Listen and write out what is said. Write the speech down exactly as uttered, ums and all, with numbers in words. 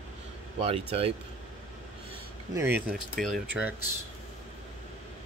Body type. And there he is next to Paleotrex.